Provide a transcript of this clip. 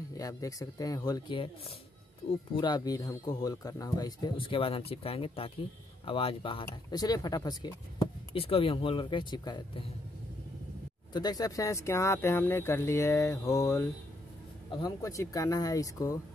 ये आप देख सकते हैं होल किए है, तो वो पूरा बिल हमको होल करना होगा इस पर, उसके बाद हम चिपकाएंगे ताकि आवाज़ बाहर आए। तो चलिए फटाफट के इसको भी हम होल करके चिपका देते हैं। तो देख सकते हैं फ्रेंड्स कि यहाँ पे हमने कर ली है होल। अब हमको चिपकाना है इसको।